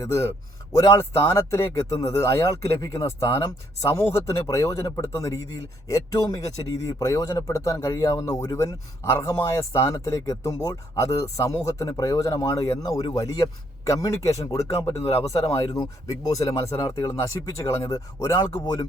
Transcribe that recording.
ഒരാൾ സ്ഥാനത്തിലേക്ക് എത്തുന്നത് അയാൾക്ക് ലഭിക്കുന്ന സ്ഥാനം സമൂഹത്തിന് പ്രയോജനപ്പെടുത്തുന്ന രീതിയിൽ ഏറ്റവും മികച്ച രീതിയിൽ പ്രയോജനപ്പെടുത്താൻ കഴിയാവുന്ന ഒരുവൻ അർഹമായ സ്ഥാനത്തിലേക്ക് എത്തുമ്പോൾ അത് സമൂഹത്തിന് പ്രയോജനമാണ് എന്ന ഒരു വലിയ കമ്മ്യൂണിക്കേഷൻ കൊടുക്കാൻ പറ്റുന്ന ഒരു അവസരമായിരുന്നു ബിഗ് ബോസിലെ മത്സരാർത്ഥികൾ നശിപ്പിച്ച് കളഞ്ഞത്. ഒരാൾക്ക് പോലും.